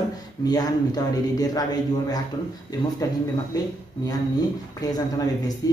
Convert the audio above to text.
Mi yahan mi tawa deydey derɗiraaɓeji wonɓe hatton, ɓe moftan himɓe maɓɓe, mi yahan mi présentana ɓe Vestige.